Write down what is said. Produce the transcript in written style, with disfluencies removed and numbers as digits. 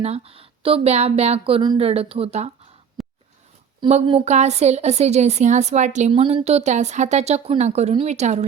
तो ब्या ब्या करून रडत होता. मग मुका असेल असे जयसिंहास वाटले, म्हणून तो त्यास हाताच्या खुणा करून विचारू.